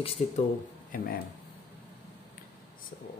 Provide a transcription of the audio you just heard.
62 mm. So,